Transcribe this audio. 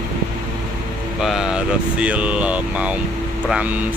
បាទរសៀលម៉ោង5។